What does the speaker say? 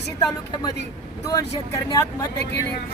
तालुक्यामध्ये दोन शेतकऱ्यांनी आत्महत्या केली.